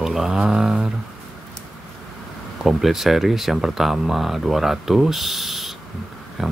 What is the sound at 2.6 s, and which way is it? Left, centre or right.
Speech, centre.